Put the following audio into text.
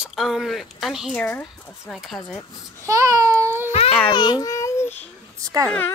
I'm here with my cousins. Hey! Abby, Skylar.